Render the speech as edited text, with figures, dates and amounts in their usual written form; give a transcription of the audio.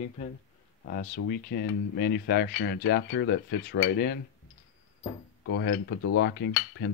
Pin. So we can manufacture an adapter that fits right in. Go ahead and put the locking pin.